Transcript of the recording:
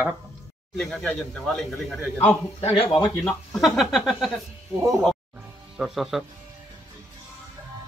ครับ เล่งกระเทียมเย็น แต่ว่าเล่งก็เล่งกระเทียมเย็น เอาจ้างเดี๋ยวบอกมากินเนาะ โอ้โห สดสดสด